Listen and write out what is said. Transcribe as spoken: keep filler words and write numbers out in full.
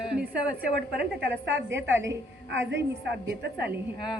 मी सर्व शेवटपर्यंत त्याला साथ देत आले, आजही मी साथ देतच आले.